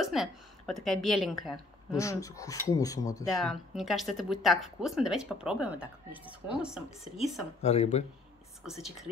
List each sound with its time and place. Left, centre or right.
0.0 s a woman's voice: centre
1.9 s speech: centre
3.3 s speech: centre
7.6 s speech: left
8.6 s speech: centre